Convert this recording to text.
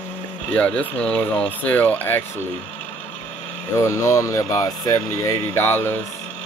Yeah, this one was on sale actually. It was normally about $70, $80.